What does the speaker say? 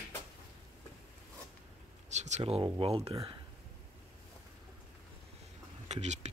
So it's got a little weld there. It could just be